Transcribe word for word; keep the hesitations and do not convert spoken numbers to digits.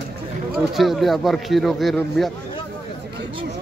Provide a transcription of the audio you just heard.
وتي عبر كيلو غير مية.